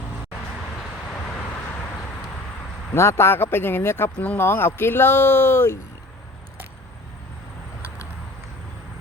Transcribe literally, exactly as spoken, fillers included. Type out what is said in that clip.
หน้าตาก็เป็นอย่างนี้ครับน้องๆ เอากินเลย